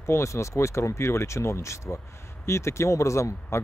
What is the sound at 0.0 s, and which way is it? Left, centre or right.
Speech, left.